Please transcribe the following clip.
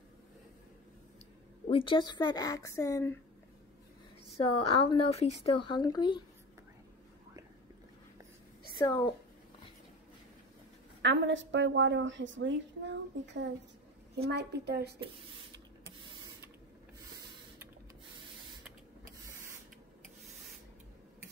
We just fed Axon, so I don't know if he's still hungry. So I'm gonna spray water on his leaves now because he might be thirsty.